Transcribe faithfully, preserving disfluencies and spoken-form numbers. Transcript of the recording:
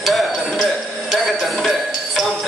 த தந்த தக தந்த.